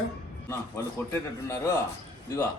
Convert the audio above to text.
వాళ్ళు కొట్టేటట్టున్నారు. ఇదిగో.